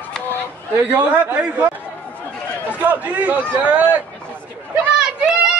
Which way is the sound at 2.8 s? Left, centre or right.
Right.